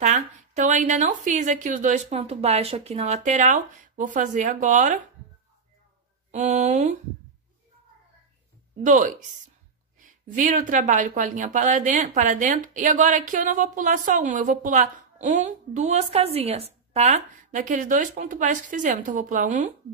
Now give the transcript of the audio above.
tá? Então, ainda não fiz aqui os dois pontos baixos aqui na lateral, vou fazer agora. 1, 2. Viro o trabalho com a linha para dentro. E agora aqui eu não vou pular só um, eu vou pular um, duas casinhas, tá? Daqueles dois pontos baixos que fizemos. Então, eu vou pular um,